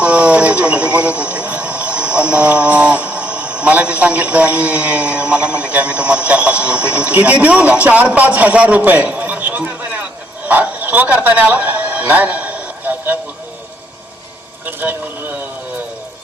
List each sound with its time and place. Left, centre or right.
0.0 s speech: centre
14.6 s a man's voice: right